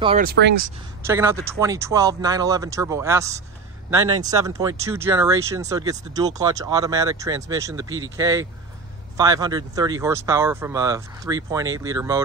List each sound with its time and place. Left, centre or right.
0.0 s speech: centre
0.3 s speech: right
1.0 s speech: centre